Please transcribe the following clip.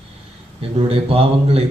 எங்களுடைய பாவங்களை.